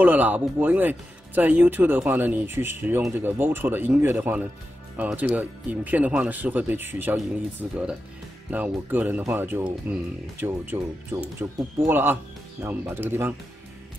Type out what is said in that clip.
了啦，不播，因为在 YouTube 的话呢，你去使用这个 Voltron 的音乐的话呢，这个影片的话呢是会被取消盈利资格的。那我个人的话就不播了啊。那我们把这个地方。